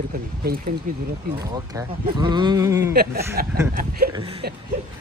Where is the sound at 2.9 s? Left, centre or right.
Right.